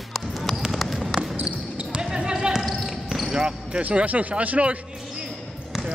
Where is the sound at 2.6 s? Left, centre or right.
Centre.